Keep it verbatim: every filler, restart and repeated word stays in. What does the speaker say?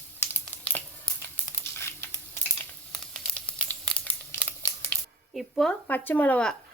இப்போது பச்சை மிளகா.